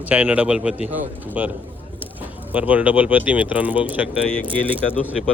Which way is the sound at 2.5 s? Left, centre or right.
Centre.